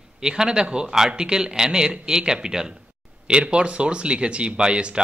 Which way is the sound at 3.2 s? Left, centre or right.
Right.